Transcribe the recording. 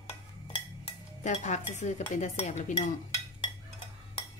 แต่ผักซื่อๆ ก็เป็นตาแซ่บแล้วพี่น้อง